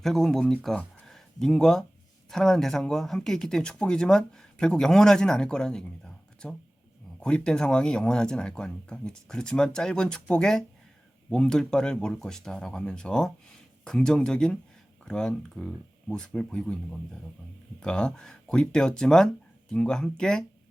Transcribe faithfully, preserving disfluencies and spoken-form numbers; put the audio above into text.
결국은 뭡니까? 님과 사랑하는 대상과 함께 있기 때문에 축복이지만 결국 영원하지는 않을 거라는 얘기입니다. 그렇죠? 고립된 상황이 영원하지는 않을 거 아닙니까? 그렇지만 짧은 축복에 몸둘 바를 모를 것이다 라고 하면서 긍정적인 그러한 그 모습을 보이고 있는 겁니다, 여러분. 그러니까 고립되었지만 님과 함께.